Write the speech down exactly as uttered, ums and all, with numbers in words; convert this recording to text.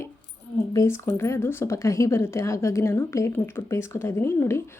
ಬೇಯಿಸ್ಕೊಂಡ್ರೆ ಅದು ಸ್ವಲ್ಪ ಕಹಿ ಬರುತ್ತೆ. ಹಾಗಾಗಿ ನಾನು ಪ್ಲೇಟ್ ಮುಚ್ಬಿಟ್ಟು ಬೇಯಿಸ್ಕೊತಾ ಇದ್ದೀನಿ ನೋಡಿ.